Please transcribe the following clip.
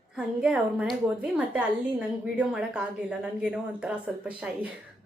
ಹಾಗೆ ಅವ್ರ ಮನೆಗೆ ಹೋದ್ವಿ. ಮತ್ತು ಅಲ್ಲಿ ನಂಗೆ ವೀಡಿಯೋ ಮಾಡೋಕ್ಕಾಗಲಿಲ್ಲ, ನನಗೇನೋ ಒಂಥರ ಸ್ವಲ್ಪ ಶೈ.